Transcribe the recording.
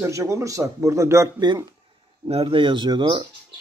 Gösterecek olursak burada 4000 nerede yazıyordu?